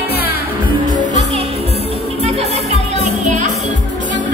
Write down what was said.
Oke, kita coba sekali lagi ya. Yang